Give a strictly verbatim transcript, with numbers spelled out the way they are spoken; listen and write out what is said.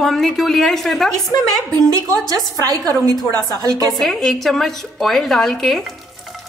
हमने क्यों लिया है श्वेता? इसमें मैं भिंडी को जस्ट फ्राई करूंगी थोड़ा सा हल्के से। एक चम्मच ऑयल डाल के।